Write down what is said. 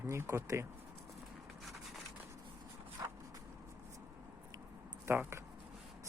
Коти. Так.